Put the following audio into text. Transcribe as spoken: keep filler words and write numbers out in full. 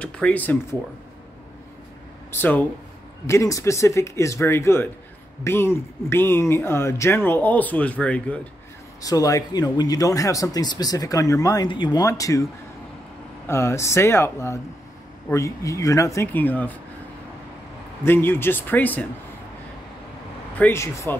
To praise Him for. So getting specific is very good. Being, being uh, general also is very good. So like, you know, when you don't have something specific on your mind that you want to uh, say out loud, or you, you're not thinking of, then you just praise Him. Praise you, Father.